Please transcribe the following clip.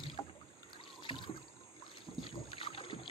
(no speech)